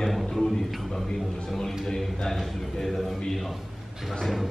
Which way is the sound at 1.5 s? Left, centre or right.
Centre.